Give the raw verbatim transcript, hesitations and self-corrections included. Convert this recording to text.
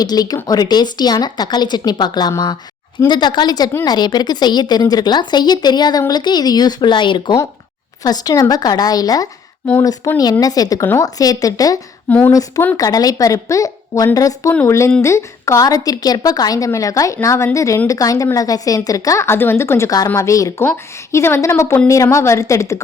இட்லிக்கும் ஒரு டேஸ்டியான தக்காளி சட்னி பார்க்கலாமா? இந்த தக்காளி சட்னி நிறைய பேருக்கு செய்ய தெரிஞ்சிருக்கலாம். செய்ய தெரியாதவங்களுக்கு இது யூஸ்ஃபுல்லாக இருக்கும். ஃபஸ்ட்டு நம்ம கடாயில் மூணு ஸ்பூன் எண்ணெய் சேர்த்துக்கணும். சேர்த்துட்டு மூணு ஸ்பூன் கடலைப்பருப்பு, ஒன்றரை ஸ்பூன் உளுந்து, காரத்திற்கேற்ப காய்ந்த மிளகாய். நான் வந்து ரெண்டு காய்ந்த மிளகாய் சேர்த்துருக்கேன். அது வந்து கொஞ்சம் காரமாகவே இருக்கும். இதை வந்து நம்ம பொன்னிறமாக வறுத்தெடுத்துக்கணும்.